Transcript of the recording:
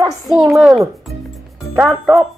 Sim, mano. Tá top.